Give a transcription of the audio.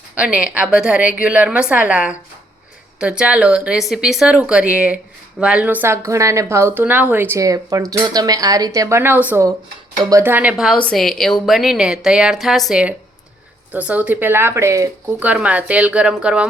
અને આ બધા રેગ્યુલર મસાલા. તો ચાલો રેસીપી શરૂ કરીએ. વાલનું શાક ઘણાને ભાવતું ના હોય છે, પણ જો તમે આ રીતે બનાવશો તો બધાને ભાવશે એવું બનીને તૈયાર થશે. તો સૌથી પહેલાં આપણે કુકરમાં તેલ ગરમ કરવા.